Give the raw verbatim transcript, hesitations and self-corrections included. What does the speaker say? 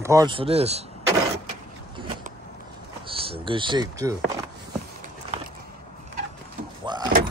Parts for this. It's in good shape too. Wow.